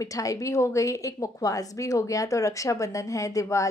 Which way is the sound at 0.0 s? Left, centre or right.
Left.